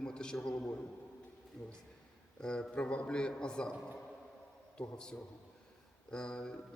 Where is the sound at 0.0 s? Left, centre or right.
Centre.